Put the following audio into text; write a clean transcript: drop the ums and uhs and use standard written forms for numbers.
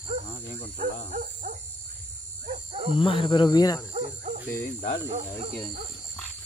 Ah, bien controlado. Madre, pero viera. Sí, dale, ahí que.